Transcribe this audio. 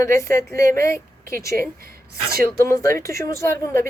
Resetlemek için shield'ımızda bir tuşumuz var. Bunda bir